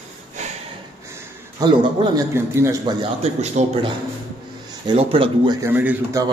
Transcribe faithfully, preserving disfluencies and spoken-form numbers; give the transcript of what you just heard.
Allora, o la mia piantina è sbagliata e quest'opera è l'opera due che a me risultava.